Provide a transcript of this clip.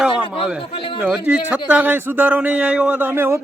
કરાવવામાં આવે. ને હજી છતાં કાંઈ સુધારો નહીં આવ્યો તો અમે.